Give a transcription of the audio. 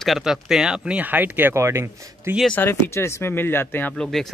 कर सकते हैं अपनी हाइट के अकॉर्डिंग। तो ये सारे फीचर इसमें मिल जाते हैं, आप लोग देख सकते।